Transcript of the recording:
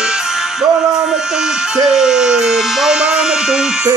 Buon anno a tutti, buon anno a tutti.